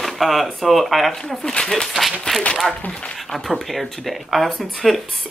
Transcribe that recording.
So I actually have some tips. I have paper. I'm prepared today. I have some tips.